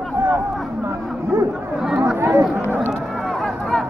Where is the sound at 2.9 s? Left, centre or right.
Centre.